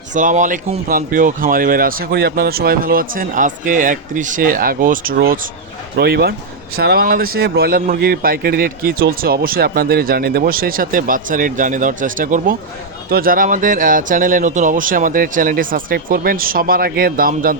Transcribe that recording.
সালামু আলাইকুম প্রাণপ্রিয় খামারি ভাইরা, আশা করি আপনারা সবাই ভালো আছেন। আজকে 31শে আগস্ট রোজ রবিবার। সারা বাংলাদেশে ব্রয়লার মুরগির পাইকারি রেট কী চলছে অবশ্যই আপনাদের জানিয়ে দেবো, সেই সাথে বাচ্চা রেট জানিয়ে দেওয়ার চেষ্টা করব। তো যারা আমাদের চ্যানেলে নতুন অবশ্যই আমাদের চ্যানেলটি সাবস্ক্রাইব করবেন। সবার আগে দাম জানতে।